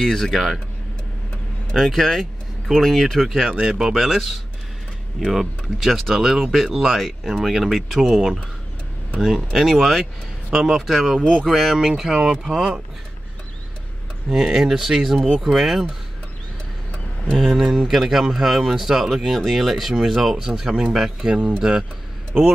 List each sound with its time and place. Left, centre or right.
0.0 s speech: centre
1.7 s speech: centre
3.5 s speech: centre
3.9 s speech: centre
9.2 s speech: centre
14.3 s speech: centre
17.4 s speech: centre
21.4 s speech: right